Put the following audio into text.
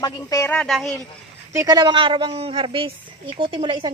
Maging pera dahil ito ikalawang araw ang harvest. Ikutin mo lang isang